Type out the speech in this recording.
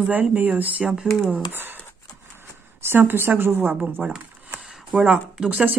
Nouvelle, mais c'est un peu ça que je vois. Bon, voilà. Voilà, donc ça, c'est